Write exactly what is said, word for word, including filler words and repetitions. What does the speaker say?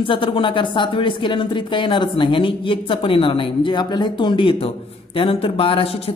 तर गुणाकार सात वेळेस केल्यानंतर इतका येणारच नाही आणि एकचा पण येणार नाही, म्हणजे आपल्याला हे तोंडी येतं. त्यानंतर बाराशे.